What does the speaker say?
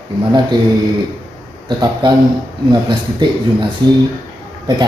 Di mana ditetapkan 15 titik zonasi PKL.